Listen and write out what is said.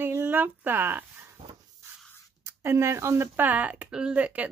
Love that. And then on the back, look at